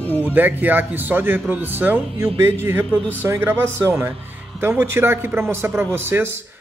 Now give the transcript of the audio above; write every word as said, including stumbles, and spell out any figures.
O deck A aqui só de reprodução e o B de reprodução e gravação, né? Então vou tirar aqui para mostrar para vocês.